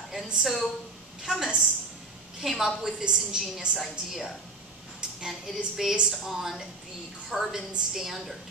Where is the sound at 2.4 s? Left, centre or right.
Centre.